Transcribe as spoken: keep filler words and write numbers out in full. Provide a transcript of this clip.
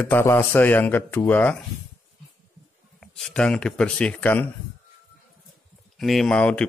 Etalase yang kedua sedang dibersihkan. Ini mau di.